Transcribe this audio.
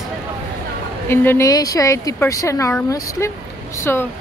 Indonesia 80% are Muslim, so.